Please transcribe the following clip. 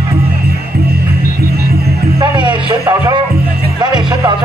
咱的选导车，咱的选导车。